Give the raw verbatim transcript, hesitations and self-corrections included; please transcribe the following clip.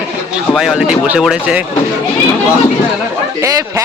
সবাই অলরেডি বসে পড়েছে। এ।